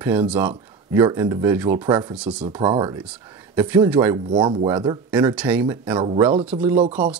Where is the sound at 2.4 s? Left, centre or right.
Centre.